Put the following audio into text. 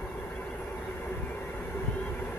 (no speech)